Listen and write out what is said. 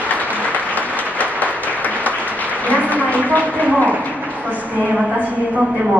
皆様にとっても、そして私にとっても。